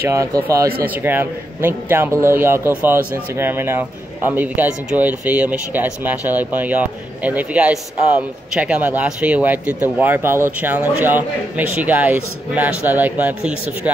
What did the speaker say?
John, go follow his Instagram. Link down below, y'all. Go follow his Instagram right now. If you guys enjoyed the video, make sure you guys smash that like button, y'all. And if you guys check out my last video where I did the water bottle challenge, y'all, make sure you guys smash that like button. Please subscribe.